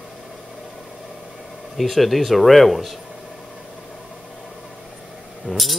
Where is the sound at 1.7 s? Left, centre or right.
Centre.